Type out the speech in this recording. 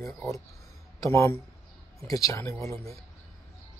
और तमाम उनके चाहने वालों में।